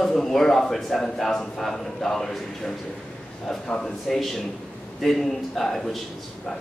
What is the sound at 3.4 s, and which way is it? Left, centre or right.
A man's voice, centre.